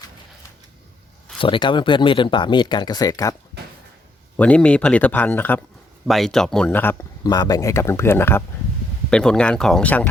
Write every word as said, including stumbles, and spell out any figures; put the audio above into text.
สวัสดีครับเพื่อนๆมีดเดินป่ามีดการเกษตรครับ วันนี้มีผลิตภัณฑ์นะครับ ใบจอบหมุนนะครับ มาแบ่งให้กับเพื่อนๆนะครับ เป็นผลงานของช่าง